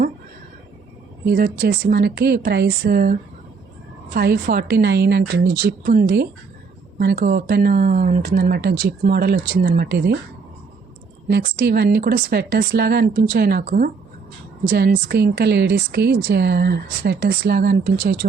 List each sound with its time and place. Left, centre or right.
1.3 s speech: right
11.3 s speech: right